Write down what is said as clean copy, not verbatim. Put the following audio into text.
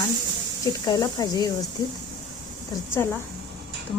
चिटकायला पाहिजे व्यवस्थित. तर चला.